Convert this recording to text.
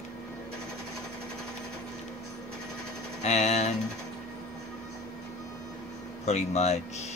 And pretty much